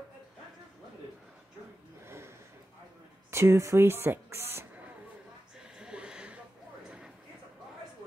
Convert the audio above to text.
236.